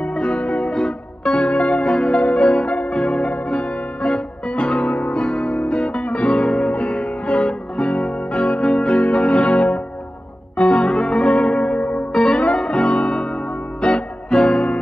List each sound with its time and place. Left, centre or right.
0.0 s music: left
0.7 s music: centre
6.0 s music: left
6.4 s music: centre
6.7 s music: left
7.4 s music: centre
8.6 s music: centre
9.4 s music: left
10.6 s music: left
10.9 s music: centre; by 12.0 s left
12.1 s music: centre
12.8 s music: left